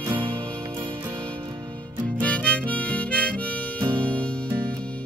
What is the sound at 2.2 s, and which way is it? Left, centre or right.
Harmonica, left.